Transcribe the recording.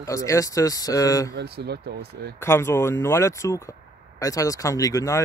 Als erstes kam so ein normaler Zug, als zweites kam regional.